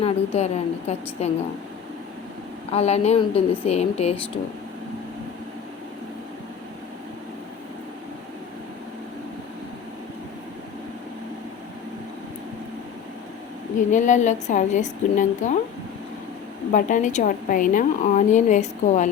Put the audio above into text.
అడుగుతారండి ఖచ్చితంగా. అలానే ఉంటుంది సేమ్ టేస్ట్. గిన్నెలలోకి సర్వ్ చేసుకున్నాక బఠానీ చాట్ పైన ఆనియన్ వేసుకోవాలి.